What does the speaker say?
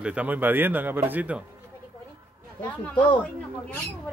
Le estamos invadiendo acá, pobrecito. Está asustado.